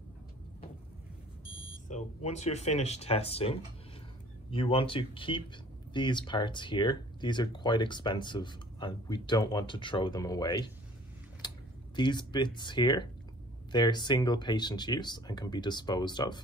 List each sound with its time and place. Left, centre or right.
1.9 s speech: left